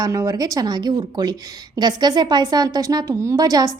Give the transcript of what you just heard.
ಅನ್ನೋವರೆಗೆ ಚೆನ್ನಾಗಿ ಹುರ್ಕೊಳ್ಳಿ. ಗಸಗಸೆ ಪಾಯಸ ಅಂದ ತಕ್ಷಣ ತುಂಬ ಜಾಸ್ತಿ.